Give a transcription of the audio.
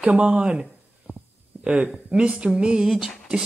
Come on! Mr. Mage,